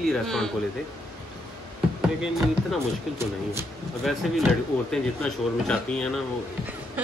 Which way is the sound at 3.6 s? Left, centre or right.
Centre.